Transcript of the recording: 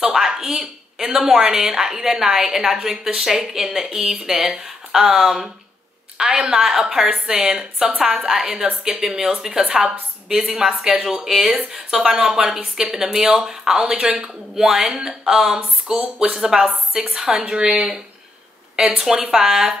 So I eat in the morning, I eat at night, and I drink the shake in the evening. I am not a person, sometimes I end up skipping meals because how busy my schedule is. So if I know I'm going to be skipping a meal, I only drink one scoop, which is about 625